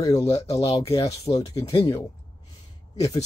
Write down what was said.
It'll allow gas flow to continue. If it's